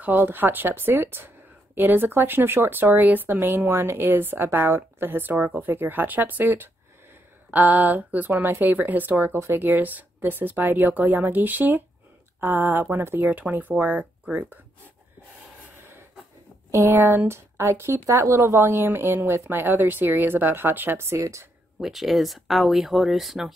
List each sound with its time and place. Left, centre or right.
0.0 s speech: right
16.7 s speech: right
21.2 s speech: right
21.7 s speech: centre